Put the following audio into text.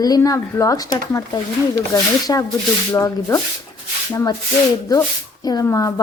ಅಲ್ಲಿನ blog start ಮಾಡ್ತಾ ಇದ್ದೀನಿ. ಇದು ಗಣೇಶ ಹಬ್ಬದ ಬ್ಲಾಗ್ ಇದು. ನಮ್ಮ ಅತ್ತೆ ಎದ್ದು ನಮ್ಮ.